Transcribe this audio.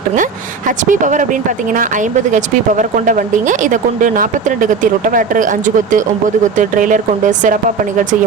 HP power அப்படின்னு பார்த்தீங்கன்னா 50 HP power கொண்ட வண்டிங்க. இதை கொண்டு 42 கத்தி ரொட்டவேட்டர், 5 கொத்து 9 கொத்து ட்ரெய்லர் கொண்டு சிறப்பாக பணிகள் செய்ய.